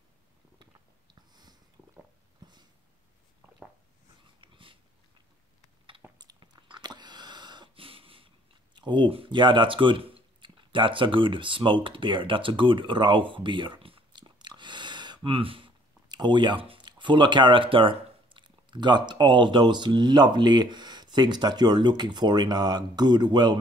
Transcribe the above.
Oh, yeah, that's good. That's a good smoked beer. That's a good Rauchbier. Oh, yeah. Full of character. Got all those lovely things that you're looking for in a good, well